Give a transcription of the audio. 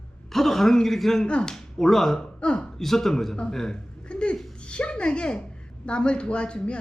파도 가는 길이 그냥 올라 있었던 거잖아요. 예. 근데 희한하게 남을 도와주면.